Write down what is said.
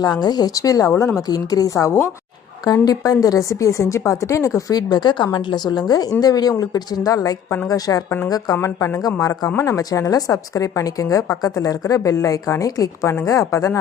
HP லெவலும் நமக்கு increase ஆகும். கண்டிப்பாக இந்த ரெசிபியை செஞ்சு பார்த்துட்டு எனக்கு ஃபீட்பேக்கை கமெண்ட்டில் சொல்லுங்கள். இந்த வீடியோ உங்களுக்கு பிடிச்சிருந்தால் லைக் பண்ணுங்கள், ஷேர் பண்ணுங்கள், கமெண்ட் பண்ணுங்கள். மறக்காமல் நம்ம சேனலை சப்ஸ்கிரைப் பண்ணிக்கோங்க. பக்கத்தில் இருக்கிற பெல் ஐக்கானே கிளிக் பண்ணுங்கள். அப்போ தான்.